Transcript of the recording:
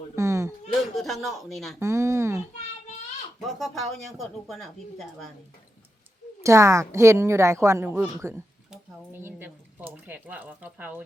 เรื่องตัวทางนอกนี่นะ บ่เขาเผาหยังคนอุกคนน่ะพี่พิจาว่านี่ จากเห็นอยู่ได้ควันอึมๆขึ้น เขาเผา ได้ยินแต่พ่อแขกว่าเขาเผา